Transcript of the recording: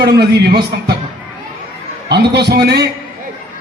ఉన్నది ఈ వ్యవస్థ అంతా. అందుకోసమనే.